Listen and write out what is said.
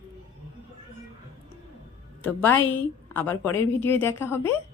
তো বাই, আবার পরের ভিডিওয় দেখা হবে।